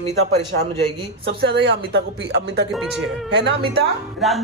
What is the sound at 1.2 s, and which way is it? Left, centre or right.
Speech, right.